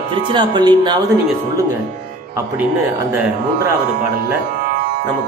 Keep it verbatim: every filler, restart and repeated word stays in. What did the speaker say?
திருச்சிராப்பள்ளின்னாவது நீங்க சொல்லுங்க அப்படின்னு அந்த மூன்றாவது பாடல்ல நமக்கு.